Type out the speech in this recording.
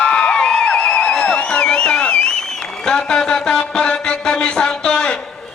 आणि जाता जाता जाता जाता परत एकदा मी सांगतोय.